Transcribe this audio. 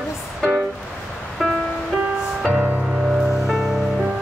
(no speech)